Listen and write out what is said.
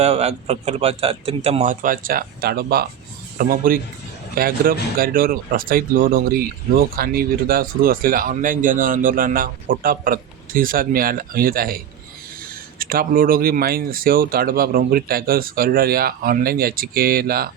व्याघ्र प्रकल्पाच्या अत्यंत महत्त्वाच्या ताडोबा ब्रह्मपुरी व्याघ्र कॉरिडॉर प्रस्तावित लोहडोंगरी लोहखाणीविरोधात सुरू असलेल्या ऑनलाईन जनआंदोलनाला मोठा प्रतिसाद मिळत आहे. Stop Lohdongri mine, save Tadoba Brahmapuri tiger corridor या ऑनलाईन याचिकेला.